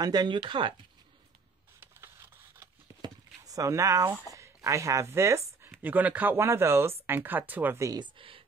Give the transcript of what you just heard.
And then you cut. So now I have this. You're going to cut one of those and cut two of these.